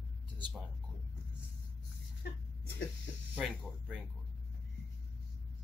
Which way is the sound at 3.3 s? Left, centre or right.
Centre.